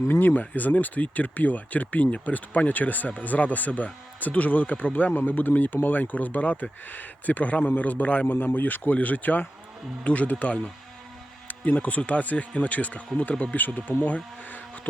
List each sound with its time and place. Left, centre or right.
0.1 s speech: left